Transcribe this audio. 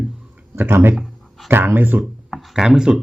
ก็ทำให้ กางไม่สุดกางไม่สุด